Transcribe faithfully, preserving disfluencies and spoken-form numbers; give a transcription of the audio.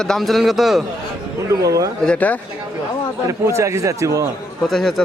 দাম চলেন কত? কোনটু বাবা? এই যেটা? এটা পঁচাশি যাচ্ছি বাবা। পঁচাশি হাজার।